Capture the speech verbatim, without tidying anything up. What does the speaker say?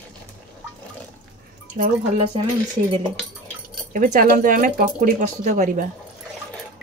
ସେଟାକୁ ଭଲସେ ଆମେ ମିଶାଇ ଦେଲେ। ଏବେ ଚାଲନ୍ତୁ ଆମେ ପକୁଡ଼ି ପ୍ରସ୍ତୁତ କରିବା।